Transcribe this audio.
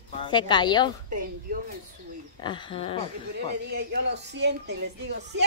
Se cayó. Tendió en el suelo. Ajá. Y por eso le dije, yo lo siento y les digo,